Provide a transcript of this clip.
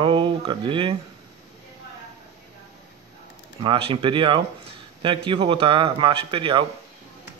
Cadê? Marcha Imperial. E aqui eu vou botar Marcha Imperial.